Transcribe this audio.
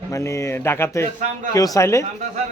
মানে ঢাকাতে কেউ চাইলে।